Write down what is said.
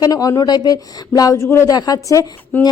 এখানে অন্য টাইপের ব্লাউজগুলো দেখাচ্ছে।